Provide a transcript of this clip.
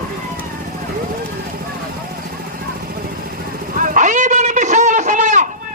5 నిమిషాల సమయం.